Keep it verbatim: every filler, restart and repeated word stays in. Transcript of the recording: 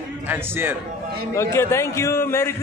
And share. Okay, thank you. Merry.